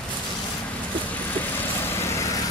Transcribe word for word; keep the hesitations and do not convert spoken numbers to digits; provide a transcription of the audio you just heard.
(no speech)